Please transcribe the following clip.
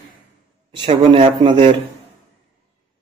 সেবনে আপনাদের।